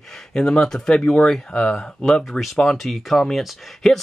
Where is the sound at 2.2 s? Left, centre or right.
Centre.